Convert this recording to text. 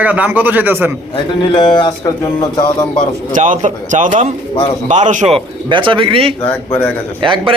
টাকা দাম কত চাইতেছেন? এটা নিলে আজকের জন্য চাওয়া দাম 1200। চাওয়া দাম 1200। 1200। বেচা বিক্রি? একবারে 1000। একবারে।